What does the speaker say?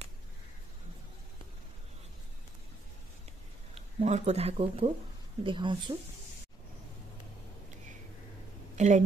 म अर्को धागोको देखाउँछु। यसलाई।